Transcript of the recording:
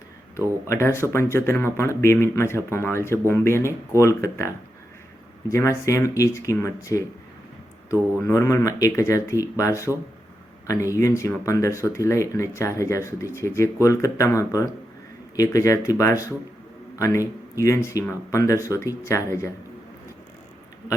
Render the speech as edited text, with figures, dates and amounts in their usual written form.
તો 1875માં પણ બે મિન્ટમાં છાપવામાં આવેલ છે, બોમ્બે અને કોલકાતા, જેમાં સેમ એ જ કિંમત છે. તો નોર્મલમાં 1000થી 1200 અને યુએનસીમાં 1500થી લઈ અને 4000 સુધી છે, જે કોલકાતામાં પણ 1000થી 1200 અને યુએનસીમાં 1500થી 4000.